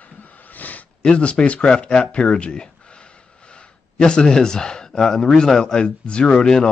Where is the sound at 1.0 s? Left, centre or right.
Left.